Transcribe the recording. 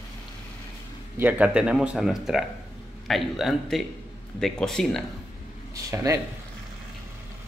Y acá tenemos a nuestra ayudante de cocina, Chanel.